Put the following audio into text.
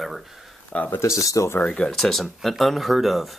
But this is still very good. It says an unheard of